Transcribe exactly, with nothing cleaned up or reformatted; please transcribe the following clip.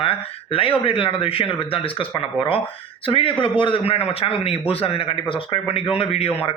Live அப்டேட்டில் நடந்த விஷயங்கள் பற்றி தான் டிஸ்கஸ் பண்ண போகிறோம். ஸோ வீடியோக்குள்ளே போகிறதுக்கு முன்னாடி நம்ம சேனலுக்கு நீங்கள் புதுசாக இருந்தீங்கன்னா கண்டிப்பாக சப்ஸ்கிரைப் பண்ணிக்கோங்க. வீடியோ மறக்க.